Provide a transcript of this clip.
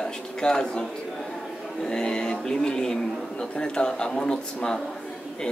השתיקה הזאת, בלי מילים, נותנת המון עוצמה.